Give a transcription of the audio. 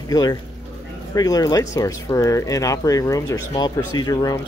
Regular light source for in operating rooms or small procedure rooms.